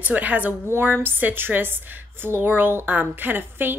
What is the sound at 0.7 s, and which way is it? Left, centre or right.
A woman's voice, right.